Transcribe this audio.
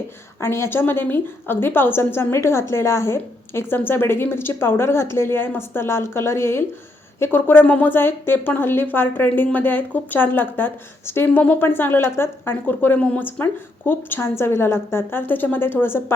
आणि याच्यामध्ये मी अगदी पाव चमचा मीठ घातलेला आहे, 1 चमचा बेडगी मिरची पावडर घातलेली आहे, मस्त लाल कलर येईल. हे कुरकुरे मोमोज आहेत, ते पण हल्ली फार ट्रेंडिंगमध्ये आहेत, खूप छान लागतात. स्टीम मोमो पण चांगले लागतात आणि कुरकुरे मोमोज पण खूप छान चवीला लागतात. तर त्याच्यामध्ये थोडंसं.